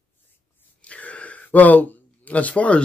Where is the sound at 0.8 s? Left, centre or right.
Left.